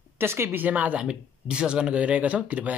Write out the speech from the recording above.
त्यसकै विषयमा आज हामी डिस्कस गर्न गइरहेका छौँ। कृपया।